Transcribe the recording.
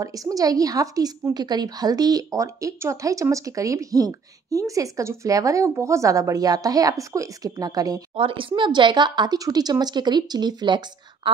और इसमें जाएगी हाफ टी स्पून के करीब हल्दी और 1/4 चम्मच के करीब हींग। हींग से इसका जो फ्लेवर है वो बहुत ज़्यादा बढ़िया आता है, आप इसको स्किप ना करें। और इसमें अब जाएगा आधी छोटी चम्मच के करीब चिली फ्लेक्स।